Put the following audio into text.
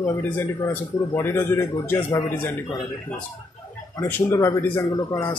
ভাবে ডিজাইনটি করা আছে, পুরো বডিটা জুড়ে গর্জিয়াসভাবে ডিজাইনটি করা, দেখতে পাচ্ছেন অনেক সুন্দরভাবে ডিজাইনগুলো করা আছে।